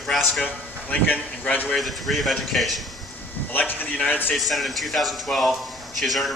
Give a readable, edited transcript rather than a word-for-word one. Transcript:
Nebraska, Lincoln, and graduated with a degree of education. Elected to the United States Senate in 2012, she has earned a